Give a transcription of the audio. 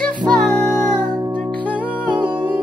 You find the clue.